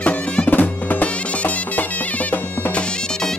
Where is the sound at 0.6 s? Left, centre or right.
Left.